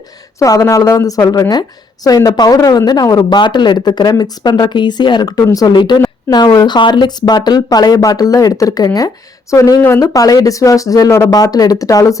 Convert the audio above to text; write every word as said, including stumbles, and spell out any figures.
So அதனால தான் வந்து சொல்கிறேங்க. ஸோ இந்த பவுடரை வந்து நான் ஒரு பாட்டில் எடுத்துக்கிறேன். மிக்ஸ் பண்ணுறதுக்கு ஈஸியாக இருக்கட்டும்னு சொல்லிட்டு நான் ஒரு ஹார்லிக்ஸ் பாட்டில், பழைய பாட்டில் தான் எடுத்திருக்கேங்க. ஸோ நீங்கள் வந்து பழைய டிஷ்வாஷ் ஜெல்லோட பாட்டில் எடுத்துட்டாலும்.